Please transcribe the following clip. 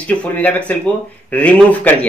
64 megapixel को remove कर दिया।